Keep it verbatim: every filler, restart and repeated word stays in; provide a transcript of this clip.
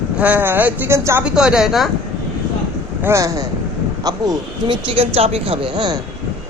হ্যাঁ হ্যাঁ, চিকেন চাপই তো এটা, এটা হ্যাঁ হ্যাঁ আপু তুমি চিকেন চাপই খাবে। হ্যাঁ।